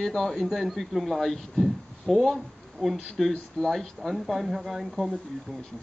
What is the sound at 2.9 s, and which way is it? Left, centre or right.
Speech, centre.